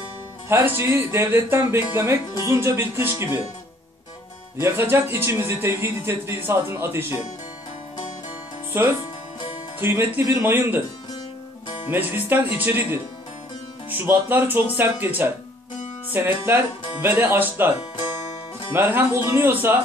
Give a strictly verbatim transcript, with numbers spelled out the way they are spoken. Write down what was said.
Her şeyi devletten beklemek uzunca bir kış gibi. Yakacak içimizi tevhid-i tedrisatın ateşi. Söz kıymetli bir mayındır. Meclisten içeridir. Şubatlar çok sert geçer. Senetler ve de aşklar. Merhem olunuyorsa.